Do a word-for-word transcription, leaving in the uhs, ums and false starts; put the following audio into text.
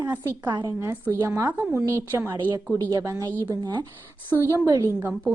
ராசிக்காரங்க சுயமாக முன்னேற்றம் அடையக்கூடியவங்க. இவங்க சுயம்புலிங்கம்.